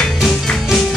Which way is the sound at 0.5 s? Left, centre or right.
Centre.